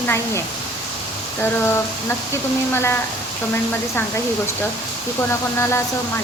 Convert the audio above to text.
नाही आहे. तर नक्की तुम्ही मला कमेंटमध्ये सांगा ही गोष्ट की कोणाकोणाला असं.